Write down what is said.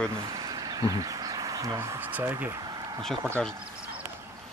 Одну. Да. Ich zeige. Он сейчас покажет.